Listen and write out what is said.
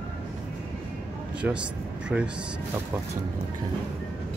Just press a button, okay.